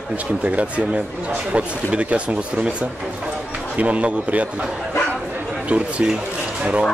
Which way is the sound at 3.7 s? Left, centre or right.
Right.